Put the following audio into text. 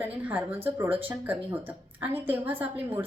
हार्मोनचं production कमी होतं आणि तेव्हाच आपले मूड.